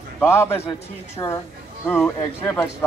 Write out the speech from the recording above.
Bob is a teacher who exhibits the